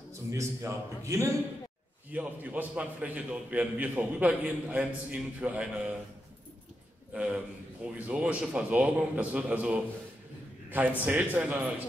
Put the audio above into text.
Zum nächsten Jahr beginnen. Hier auf die Rossmannfläche, dort werden wir vorübergehend einziehen für eine provisorische Versorgung. Das wird also kein Zelt sein, sondern ich